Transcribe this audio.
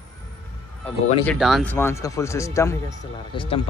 अब होगा नीचे डांस वांस का फुल सिस्टम।